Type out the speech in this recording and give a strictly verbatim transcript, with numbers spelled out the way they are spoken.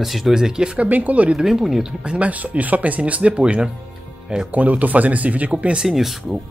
Esses dois aqui fica bem colorido, bem bonito. Mas, mas só, e só pensei nisso depois, né? É, quando eu tô fazendo esse vídeo é que eu pensei nisso. Eu,